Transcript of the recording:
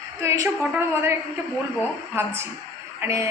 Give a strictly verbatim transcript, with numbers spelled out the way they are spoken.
তো এইসব ঘটনা তোমাদের একদিনকে বলবো ভাবছি, মানে।